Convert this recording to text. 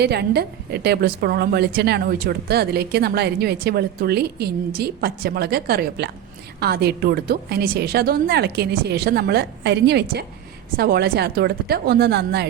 2 table സ്പൂണോളം വെളിച്ചെണ്ണയാണ് ഒഴിച്ചു കൊടുത്തത്. അതിലേക്ക് നമ്മൾ അരിഞ്ഞു വെച്ച വെളുത്തുള്ളി, ഇഞ്ചി, പച്ചമുളക്, കറിവേപ്പില ആദ്യം ഇട്ട് കൊടുത്തു. അതിന് ശേഷം അതൊന്ന് ഇളക്കിയതിന് ശേഷം നമ്മൾ അരിഞ്ഞു വെച്ച സവോള ചേർത്ത് കൊടുത്തിട്ട് ഒന്ന് നന്നായിട്ട്.